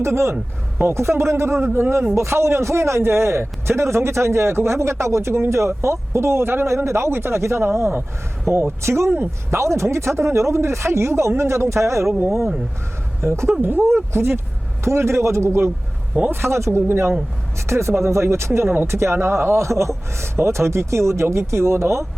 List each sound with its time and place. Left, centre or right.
0.0 s speech: right
0.8 s a man's voice: right
2.1 s a man's voice: right
6.7 s a man's voice: right
13.2 s a man's voice: right
13.6 s speech: right
13.8 s a man's voice: right
17.7 s a man's voice: right